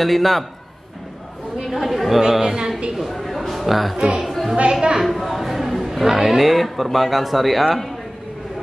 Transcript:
Linap. Nah, tuh. Nah, ini perbankan syariah.